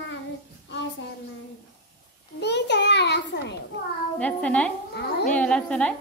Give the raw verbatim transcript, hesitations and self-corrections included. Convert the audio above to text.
Beach ලස්සනයි. ලස්සනයි? මේ ලස්සනයි?